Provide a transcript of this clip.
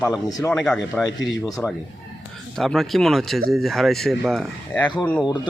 পালক নিয়েছিল অনেক আগে, প্রায় 30 বছর আগে। তা আপনার কি মনে হচ্ছে যে হারাইছে বা? এখন ওর তো।